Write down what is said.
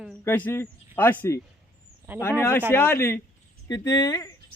कशी? अशी. आणि अशी आली की ती.